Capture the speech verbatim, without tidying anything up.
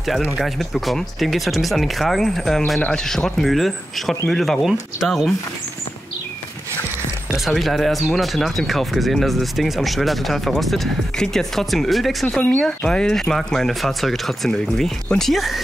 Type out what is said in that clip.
Habt ihr alle noch gar nicht mitbekommen. Dem geht's heute ein bisschen an den Kragen. Äh, meine alte Schrottmühle. Schrottmühle, warum? Darum. Das habe ich leider erst Monate nach dem Kauf gesehen. Also das Ding ist am Schweller total verrostet. Kriegt jetzt trotzdem Ölwechsel von mir, weil ich mag meine Fahrzeuge trotzdem irgendwie. Und hier?